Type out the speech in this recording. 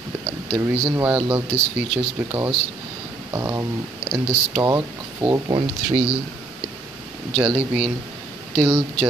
The reason why I love this feature is because in the stock 4.3 Jelly Bean till